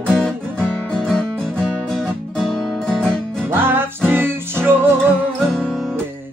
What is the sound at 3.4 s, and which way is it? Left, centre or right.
Music, right.